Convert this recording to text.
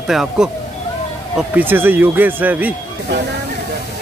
है आपको। और पीछे से योगेश है अभी।